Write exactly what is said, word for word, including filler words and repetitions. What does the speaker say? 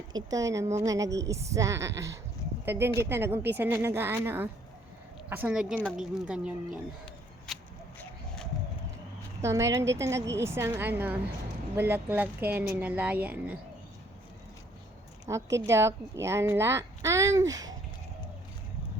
Ito na mga nag-iisa. Ito din dito, nag-umpisa na nag-aano oh. Kasunod yan, magiging ganyan yan. Ito, mayroon dito nag-iisang ano, bulaklak kaya nalaya na. Okay, Doc. Yan lang.